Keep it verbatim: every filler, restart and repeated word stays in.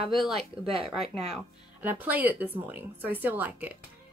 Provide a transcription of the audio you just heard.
I have it like there right now, and I played it this morning, so I still like it.